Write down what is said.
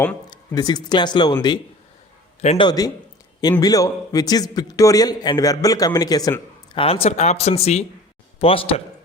ఇది 6th క్లాస్లో ఉంది. రెండవది, in below which is pictorial and verbal communication? Answer option C, poster.